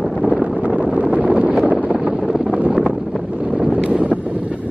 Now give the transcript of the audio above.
(no speech)